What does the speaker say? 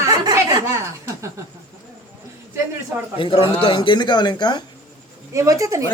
అంతే కదా, చంద్రుడు చూడకూడదు. ఇంకా రెండుతో ఇంకెన్ని కావాలి ఇంకా? వచ్చేస్తాను.